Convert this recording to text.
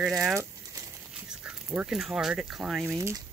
Out. He's working hard at climbing.